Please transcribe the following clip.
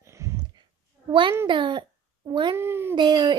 When there